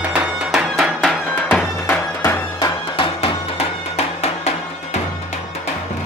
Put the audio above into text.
(no speech)